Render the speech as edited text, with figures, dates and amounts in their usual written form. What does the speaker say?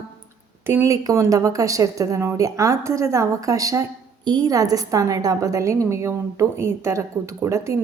ತಿನ್ನಲಿಕ್ಕೆ ಒಂದು ಅವಕಾಶ ಇರ್ತದೆ ನೋಡಿ. ಆ ಥರದ ಅವಕಾಶ ಈ ರಾಜಸ್ಥಾನ ಡಾಬಾದಲ್ಲಿ ನಿಮಗೆ ಉಂಟು. ಈ ಥರ ಕೂತು ಕೂಡ.